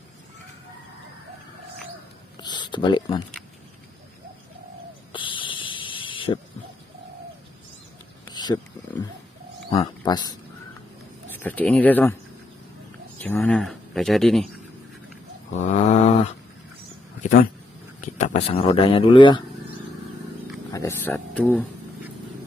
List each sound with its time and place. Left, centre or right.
2.4 s speech: centre
5.1 s a sound: left
8.3 s speech: centre
11.3 s speech: centre
13.2 s speech: centre
15.6 s a sound: left
18.1 s speech: left
20.7 s speech: centre